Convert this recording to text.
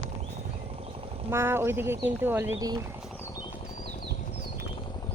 মা ওইদিকে কিন্তু অলরেডি।